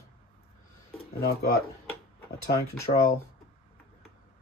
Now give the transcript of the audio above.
And I've got my tone control.